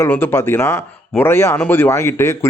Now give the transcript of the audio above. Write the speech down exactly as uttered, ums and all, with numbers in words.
வந்து பார்த்தீங்கன்னா முறையாக அனுமதி வாங்கிட்டு.